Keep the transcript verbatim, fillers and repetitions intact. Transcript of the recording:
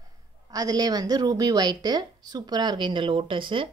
அதிலே வந்து Ruby white சூப்பராக இருக்குது இந்த லோட்டஸு.